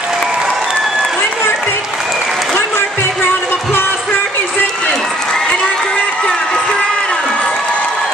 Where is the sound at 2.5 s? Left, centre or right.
Left.